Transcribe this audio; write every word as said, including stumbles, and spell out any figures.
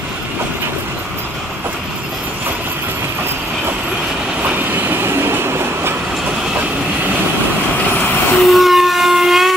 (no speech)